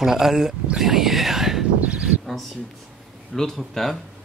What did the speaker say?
Pour la halle verrière. Ensuite, l'autre octave.